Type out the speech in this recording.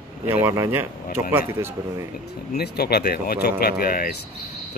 Yang warnanya coklat itu sebenarnya. Ini coklat ya? Oh, coklat guys.